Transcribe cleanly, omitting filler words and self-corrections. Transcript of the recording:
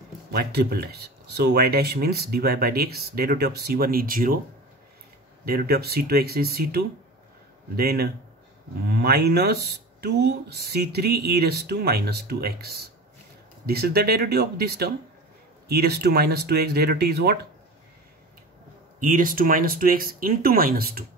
Y triple dash. So y dash means dy by dx, derivative of c1 is 0, derivative of c2x is c2, then minus 2 c3 e raised to minus 2x. This is the derivative of this term. E raised to minus 2x derivative is what? E raised to minus 2x into minus 2.